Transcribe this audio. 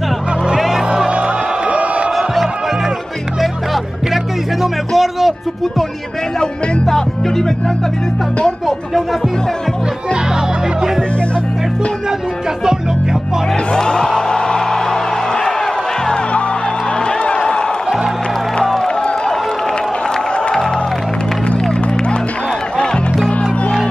O al menos lo intenta. Crea que diciéndome gordo, su puto nivel aumenta. Johnny Beltrán también está gordo y aún así se representa. Entiende que las personas nunca son lo que aparentan.